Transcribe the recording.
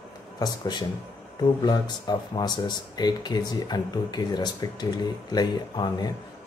First question, two blocks of masses 8 kg and 2 kg respectively lie on a